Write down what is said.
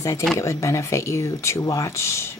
I think it would benefit you to watch.